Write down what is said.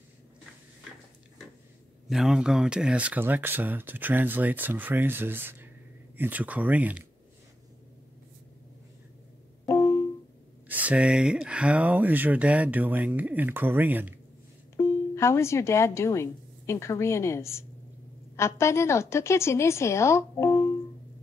Now I'm going to ask Alexa to translate some phrases into Korean. Say, "How is your dad doing?" in Korean. How is your dad doing in Korean is 아빠는 어떻게 지내세요?